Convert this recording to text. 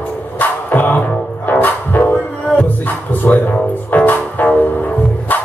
Huh? Pussy persuader.